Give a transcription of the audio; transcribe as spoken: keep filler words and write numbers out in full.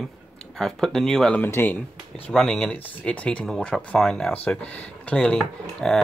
I've put the new element in. It's running and it's it's heating the water up fine now. So clearly. Uh,